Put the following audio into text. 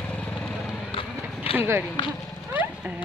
Gari.